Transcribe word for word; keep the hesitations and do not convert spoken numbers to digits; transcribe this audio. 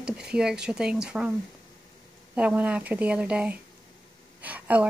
A few extra things from that I went after the other day. Oh, I